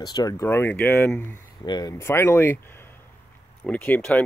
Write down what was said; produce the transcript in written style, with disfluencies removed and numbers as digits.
It started growing again, and finally, when it came time